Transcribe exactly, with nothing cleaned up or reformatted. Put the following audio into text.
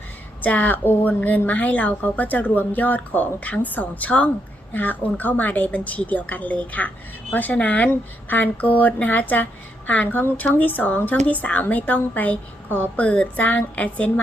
จะโอนเงินมาให้เราเขาก็จะรวมยอดของทั้ง สอง ช่องนะคะโอนเข้ามาในบัญชีเดียวกันเลยค่ะ เพราะฉะนั้นผ่านกฎนะคะจะผ่านช่องที่ สอง ช่องที่ สาม ไม่ต้องไปขอเปิดสร้าง AdSense.